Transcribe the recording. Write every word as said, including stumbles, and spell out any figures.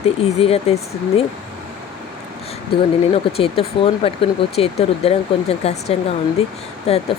ఈజీగా తెస్తుంది. ఇదిగోండి, నేను ఒక చేత్తో ఫోన్ పట్టుకుని ఇంకో చేత్తో రుద్దడం కొంచెం కష్టంగా ఉంది. తర్వాత.